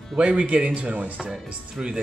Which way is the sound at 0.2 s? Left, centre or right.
Right.